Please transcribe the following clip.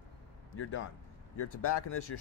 You're done. Your tobacconist, your